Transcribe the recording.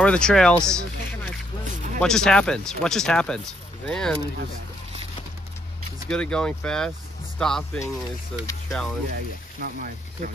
How are the trails? What just happened? What just happened? Van just is good at going fast. Stopping is a challenge. Yeah, not my.